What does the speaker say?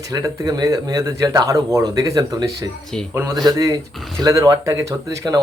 ছেলেটার থেকে মেয়েদের জেলটা আরো বড়, দেখেছেন তো নিশ্চয়ই। জি। ওর মধ্যে যদি ছেলেদের ওয়ার্ড থাকে 36খানা।